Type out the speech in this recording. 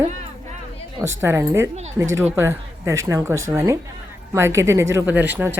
వస్తారండి నిజరూప దర్శనం కోసమని. మాకైతే నిజరూప దర్శనం.